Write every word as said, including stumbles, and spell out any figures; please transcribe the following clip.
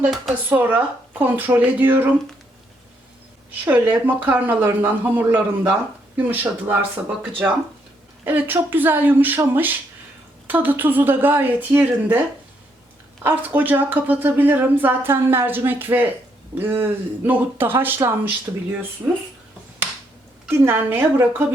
Dakika sonra kontrol ediyorum. Şöyle makarnalarından, hamurlarından yumuşadılarsa bakacağım. Evet, çok güzel yumuşamış. Tadı tuzu da gayet yerinde. Artık ocağı kapatabilirim. Zaten mercimek ve e, nohut da haşlanmıştı biliyorsunuz. Dinlenmeye bırakabilirim.